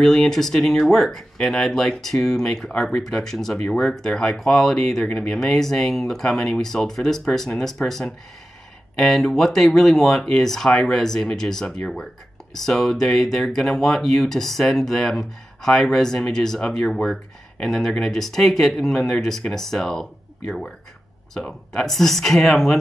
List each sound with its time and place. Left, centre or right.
0.0 s speech: centre